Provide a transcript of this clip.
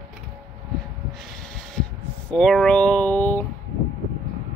40.